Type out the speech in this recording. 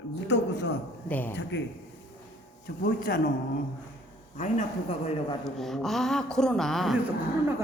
묻어고서 네. 저기 저 뭐 있잖아. 아이나포가 걸려가지고. 아, 코로나. 그래서 코로나가.